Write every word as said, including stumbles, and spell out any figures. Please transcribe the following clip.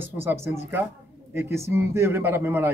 Responsab sendika, e ke si m te vle m pa t ap menm.